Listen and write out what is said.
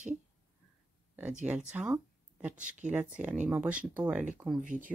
ديالتها. درت تشكيلات، يعني ما بغيتش نطول عليكم الفيديو.